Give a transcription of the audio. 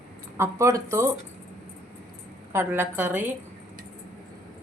അപ്പം എടുത്തു, കടലക്കറി.